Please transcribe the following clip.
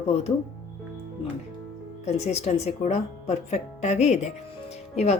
ನೋಡಿ, ಕನ್ಸಿಸ್ಟೆನ್ಸಿ ಕೂಡ ಪರ್ಫೆಕ್ಟಾಗಿ ಇದೆ. ಇವಾಗ.